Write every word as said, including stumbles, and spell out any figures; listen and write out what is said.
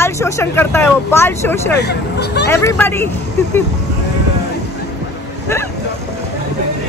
बाल शोषण करता है वो, बाल शोषण। एवरीबॉडी।